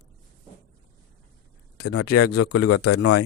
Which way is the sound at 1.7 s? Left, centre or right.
Left.